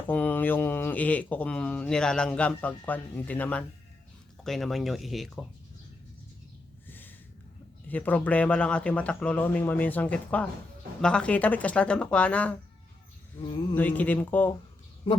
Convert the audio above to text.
Kung yung ihi ko kung nilalanggam pag kwan, hindi naman. Okay naman yung ihi ko. Si problema lang ate matakloloming maminsan kit ko. Makakita bit kasla makwana. No ikidim ko.